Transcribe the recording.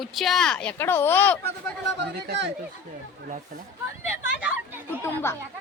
ಉಚ್ಚ ಎಕ್ಕಡೋ. ಅಂಬಿಕಾ ಸಂತೋಷ್ ವ್ಲಾಗ್ಸ್ ಅಲ್ಲ. ಕುಟುಂಬ.